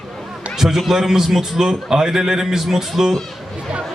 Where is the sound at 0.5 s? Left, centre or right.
Centre.